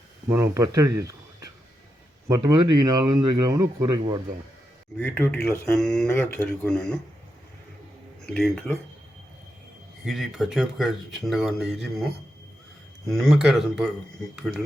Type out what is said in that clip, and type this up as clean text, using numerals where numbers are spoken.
మనం పచ్చడి చేసుకోవచ్చు. మొట్టమొదటి ఈ 400 గ్రాములు కూరకు వాడదాం. బీట్రూట్ ఇలా సన్నగా తరుగుకున్నాను. దీంట్లో ఇది పచ్చిమిరపకాయ చిన్నగా ఉన్న ఇది నిమ్మకాయ రసం పిండి.